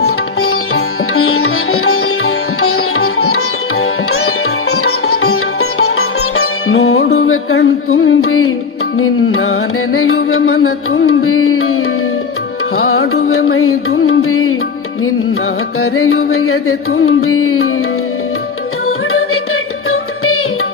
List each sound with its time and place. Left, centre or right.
0.0 s sitar: left
9.0 s music: left
13.0 s music: left
13.3 s music: left
15.8 s music: left
18.9 s music: left